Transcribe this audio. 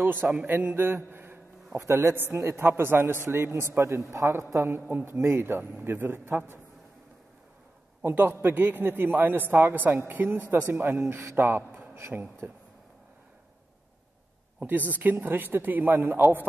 Am Ende, auf der letzten Etappe seines Lebens bei den Parthern und Medern gewirkt hat. Und dort begegnet ihm eines Tages ein Kind, das ihm einen Stab schenkte. Und dieses Kind richtete ihm einen Auftrag.